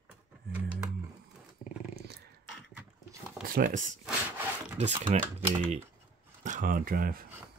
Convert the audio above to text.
So let's disconnect the hard drive.